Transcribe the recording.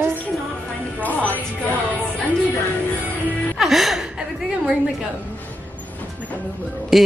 I just cannot find a bra to go under them. I look like I'm wearing like a muumuu.